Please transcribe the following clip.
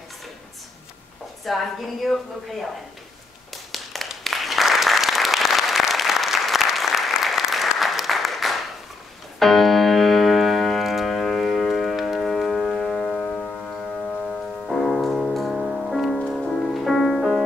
Students. So I'm giving you Luca Yelin.